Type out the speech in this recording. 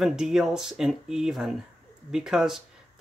Deals and even, because